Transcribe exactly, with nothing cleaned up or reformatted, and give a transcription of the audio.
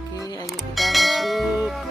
Oke, ayo kita masuk.